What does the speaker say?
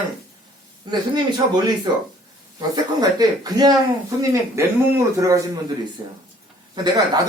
근데 손님이 저 멀리 있어. 세컨 갈 때 그냥 손님이 맨몸으로 들어가신 분들이 있어요. 내가 나도.